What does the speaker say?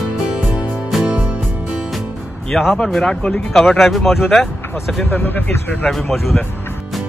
यहाँ पर विराट कोहली की कवर ड्राइव भी मौजूद है और सचिन तेंदुलकर की स्ट्रेट ड्राइव भी मौजूद है।